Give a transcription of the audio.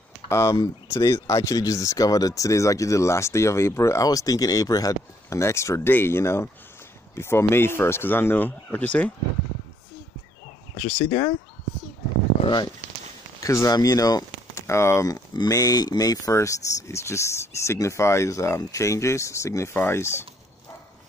Today's I actually just discovered that today's actually the last day of April. I was thinking April had an extra day, you know, before May 1st, because I know what you say? I should sit down? All right. Because, you know, May 1st, it just signifies changes, signifies.